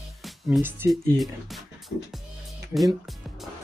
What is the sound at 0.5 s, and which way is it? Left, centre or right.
Speech, centre.